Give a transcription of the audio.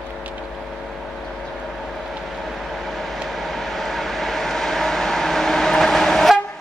(no speech)